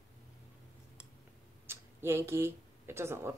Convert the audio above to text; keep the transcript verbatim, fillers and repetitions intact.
Yankee. It doesn't look